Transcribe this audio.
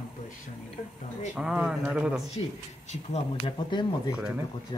と一緒に楽しんでいただけますし、ちくわもじゃこ天もぜひちょっとこちら。